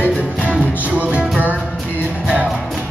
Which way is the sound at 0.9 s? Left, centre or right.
Right.